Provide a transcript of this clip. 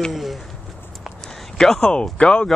Go, go, go.